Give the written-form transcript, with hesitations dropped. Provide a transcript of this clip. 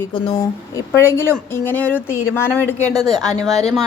ഇപ്പോഴെങ്കിലും ഇങ്ങനെയൊരു തീരുമാനമെടുക്കേണ്ടത് അനിവാര്യമാണ്.